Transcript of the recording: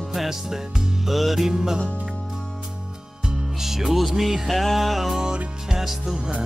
Past that muddy muck. He shows me how to cast the line.